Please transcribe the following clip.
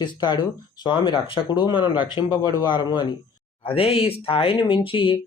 రక్షిస్తాడు, స్వామి రక్షకుడు, మనం రక్షింపబడువారము అని. అదే ఈ స్థాయిని మించి.